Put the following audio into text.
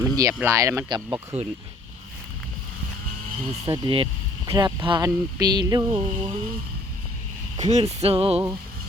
มันเหยียบหลายแล้วมันก็บ่ขึ้น เสด็จพระพันปีหลวง คืนสู่